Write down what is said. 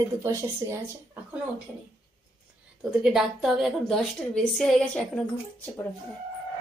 দুপাশে শুয়ে আছে, এখনো ওঠেনি। তো ওদেরকে ডাকতে হবে, এখন 10টার বেশি হয়ে গেছে, এখনো ঘুমাচ্ছে পড়ে পড়ে।